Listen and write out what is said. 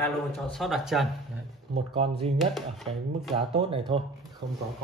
Alo cho shop Đạt Trần. Đấy, một con duy nhất ở cái mức giá tốt này thôi, không có.